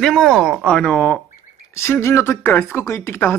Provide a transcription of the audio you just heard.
でも、新人の時からしつこく言ってきたはず。